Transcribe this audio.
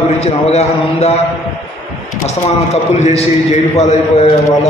గురించిన అవగాహన ఉందా? అస్తమానం తప్పులు చేసి జైలు పాలైపోయే వాళ్ళ?